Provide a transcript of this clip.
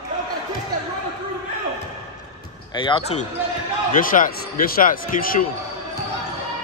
Hey, y'all too. Good shots. Good shots. Keep shooting.